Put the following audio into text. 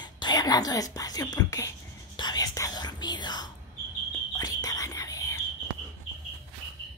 Estoy hablando despacio porque todavía está dormido. Ahorita van a ver.